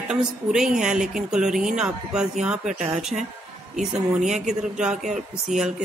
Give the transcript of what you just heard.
Atoms पूरे ही हैं, लेकिन क्लोरीन आपके पास यहाँ पे अटैच है इस अमोनिया की तरफ जाके और Cl के।